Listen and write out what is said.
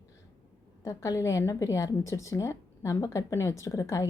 தக்காளியில் எண்ணெய் பிரிய ஆரம்பிச்சிடுச்சுங்க. நம்ம கட் பண்ணி வச்சுருக்கிற காய்கறி.